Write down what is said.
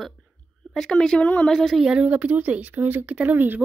Basicamente, não é mais nossa viagem no capítulo 3, pelo menos o que tá no vídeo.